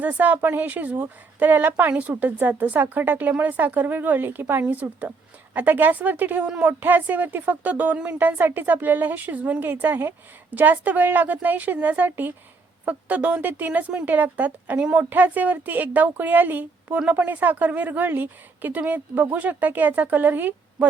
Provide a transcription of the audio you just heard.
जसं आपण हे शिजवू तर याला पाणी सुटत जातं. साखर टाकल्यामुळे साखर विरघळली की पाणी सुटतं. आता गॅसवरती ठेवून मोठ्या आचेवरती फक्त 2 मिनिटांसाठीच आपल्याला हे शिजवून घ्यायचं आहे. जास्त वेळ लागत नाही शिजण्यासाठी, फक्त 2 ते 3च मिनिटे लागतात. आणि मोठ्या आचेवरती एकदा उकळी आली, पूर्णपणे साखर विरघळली की तुम्ही बघू शकता की याचा कलरही